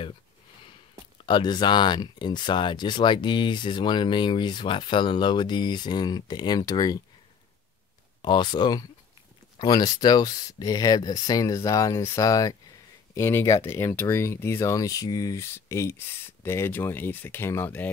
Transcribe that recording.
A design inside, just like these, is one of the main reasons why I fell in love with these in the M3. Also, on the Stealths, they have that same design inside, and they got the M3. These are only shoes 8s, the Air Jordan 8s that came out that.